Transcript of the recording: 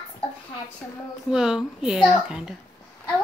Of Hatchimals. Well, yeah, kinda.